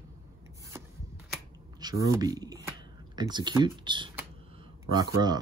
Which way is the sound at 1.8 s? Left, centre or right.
Centre.